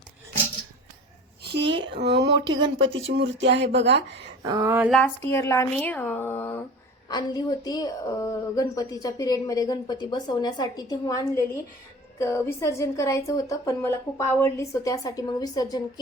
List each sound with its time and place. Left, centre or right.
1.5 s a sound: right
4.4 s speech: centre
4.9 s a woman's voice: centre